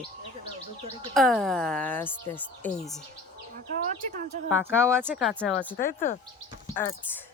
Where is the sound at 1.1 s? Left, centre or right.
Centre.